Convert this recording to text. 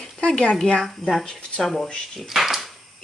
Tak jak ja, dać w całości.